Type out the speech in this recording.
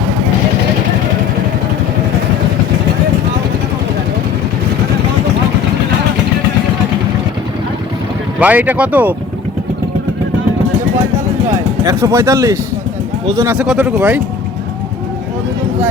ভাই এটা কত? 145। ওজন আছে কতটুকু ভাই?